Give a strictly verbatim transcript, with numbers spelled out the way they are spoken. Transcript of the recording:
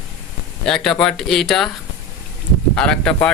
একটা পার্ট এইটা, আর একটা পার্ট।